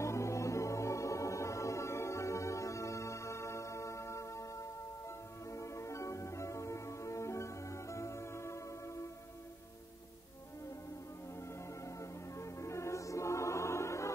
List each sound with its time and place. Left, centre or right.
0.0 s music: left
12.0 s music: left